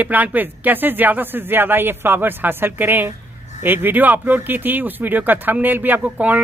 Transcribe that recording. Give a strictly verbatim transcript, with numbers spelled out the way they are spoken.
Plant पे कैसे ज़्यादा से ज़्यादा ये फ्लावर्स हासिल करें, एक वीडियो अपलोड की थी, उस वीडियो का थंबनेल भी आपको कौन।